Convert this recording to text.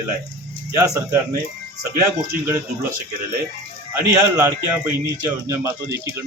आहे. या सरकारने सगळ्या गोष्टींकडे दुर्लक्ष केलेलं आहे आणि ह्या लाडक्या बहिणीच्या योजनेमार्फत एकीकडे.